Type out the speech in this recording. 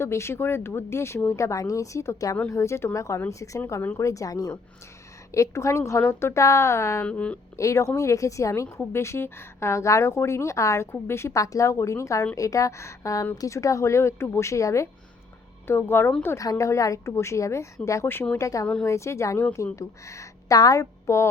তো বেশি করে দুধ দিয়ে সিমুইটা বানিয়েছি। তো কেমন হয়েছে তোমরা কমেন্ট সেকশানে কমেন্ট করে জানিও। একটুখানি ঘনত্বটা এইরকমই রেখেছি আমি, খুব বেশি গাঢ় করিনি আর খুব বেশি পাতলাও করিনি, কারণ এটা কিছুটা হলেও একটু বসে যাবে। তো গরম তো, ঠান্ডা হলে আরেকটু বসে যাবে। দেখো সিমুইটা কেমন হয়েছে জানিও কিন্তু। তারপর।